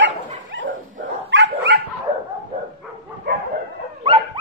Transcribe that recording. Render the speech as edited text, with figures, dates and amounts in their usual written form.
(no speech)